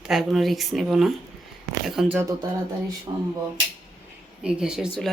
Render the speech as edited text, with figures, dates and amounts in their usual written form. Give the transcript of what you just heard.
তার কোনো রিস্ক নেব না। এখন যত তাড়াতাড়ি সম্ভব এই গ্যাসের চুলা।